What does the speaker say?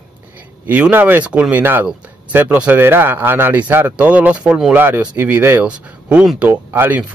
Y una vez culminado, se procederá a analizar todos los formularios y videos junto al informe.